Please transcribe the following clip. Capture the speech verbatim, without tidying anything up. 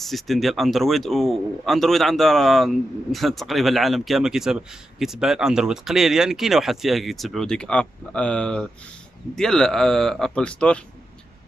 système ديال اندرويد، واندرويد عندها تقريبا العالم كامل كيتبع كيتبع الاندرويد، قليل يعني كاينه واحد فئة كيتبعوا ديك app آه ديال آه Apple Store.